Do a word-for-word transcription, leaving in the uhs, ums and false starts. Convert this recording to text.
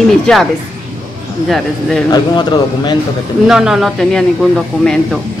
Y mis llaves, llaves de... ¿Algún otro documento que tenía? No, no, no tenía ningún documento.